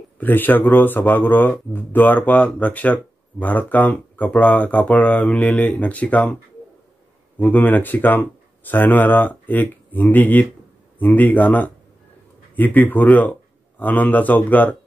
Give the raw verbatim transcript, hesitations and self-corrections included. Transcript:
प्रेक्षागृह, सभागृह, द्वारपाल, रक्षक, भरतकाम, कपडा कापड विणलेले नक्षीकाम, उर्दू में नक्षीकाम, सायनोरा एक हिंदी गीत, हिंदी गाना, हिपी फुर्यो, आनंदाचा उद्गार.